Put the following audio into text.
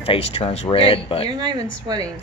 Face turns red, but you're not even sweating.